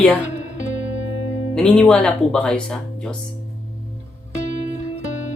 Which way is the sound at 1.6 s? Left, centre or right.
Centre.